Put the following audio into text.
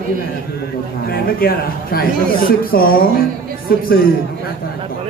ที่แมนคือมงคล แมนเมื่อกี้เหรอ ใช่ 12-14 น้องแมนสนั่นเกาะ